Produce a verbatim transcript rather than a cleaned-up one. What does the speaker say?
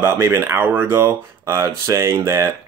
About maybe an hour ago, uh, saying that.